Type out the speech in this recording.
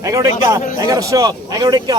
11 টাকা, 1100, 11 টাকা।